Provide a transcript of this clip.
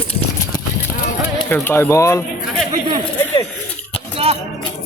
ফের পায় বল।